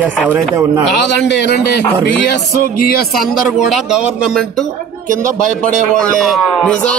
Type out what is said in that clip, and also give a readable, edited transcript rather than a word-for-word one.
ఎవరైతే ఉన్నారో కాదండి, ఏనండి, పిఎస్ గిఎస్ అందరు కూడా గవర్నమెంట్ కింద భయపడే వాళ్ళే. నిజానికి.